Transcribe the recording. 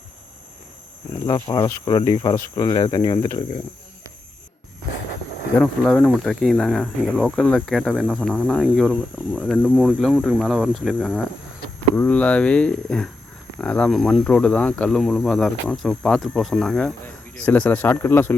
நல்லா ஃபாரஸ்ட்குள்ளே, டீப் ஃபாரஸ்ட்குள்ளே நிறையா தண்ணி வந்துட்டுருக்கு. இதெல்லாம் ஃபுல்லாகவே நம்ம ட்ரெக்கிங் தாங்க. இங்கே லோக்கலில் கேட்டது என்ன சொன்னாங்கன்னா, இங்கே ஒரு 2-3 கிலோமீட்டருக்கு மேலே வரும்னு சொல்லியிருக்காங்க. ஃபுல்லாகவே நல்லா மண் ரோடு தான், கல் முள்ளுமாக தான் இருக்கும். ஸோ பார்த்து போக சொன்னாங்க. சில சில ஷார்ட்கட்லாம் சொல்லி.